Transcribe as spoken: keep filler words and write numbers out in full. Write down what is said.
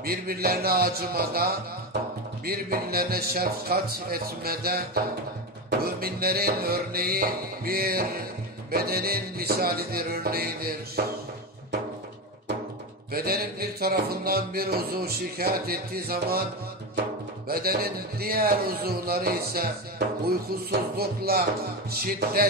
Birbirlerine acımada, birbirlerine şefkat etmede müminlerin örneği bir bedenin misalidir, örneğidir. Bedenin bir tarafından bir uzuv şikayet ettiği zaman bedenin diğer uzuvları ise uykusuzlukla şiddet.